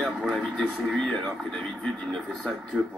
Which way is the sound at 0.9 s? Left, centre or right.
Centre.